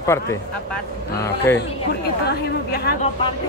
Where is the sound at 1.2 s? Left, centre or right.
Centre.